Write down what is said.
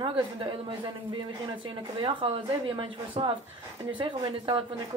הנהגות פון די עולמות זענען בבחינת שינה כביכול, אזוי ווי א מענטש וואס שלאפט, ווען דער שכל ווערט נסתלק פון דער.